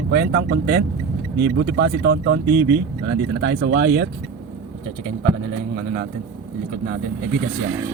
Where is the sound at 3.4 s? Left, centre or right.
Right.